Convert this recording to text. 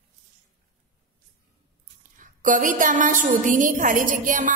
કવિતામાં શોધીને ખાલી જગ્યામાં.